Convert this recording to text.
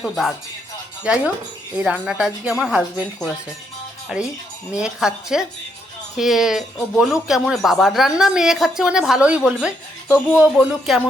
দাগ। যাই হোক, এই রান্নাটা আজকে আমার হাজব্যান্ড করেছে। আর এই মেয়ে খাচ্ছে, খেয়ে ও বলুক কেমন, বাবার রান্না মেয়ে খাচ্ছে মানে ভালোই বলবে, তবুও বলুক কেমন।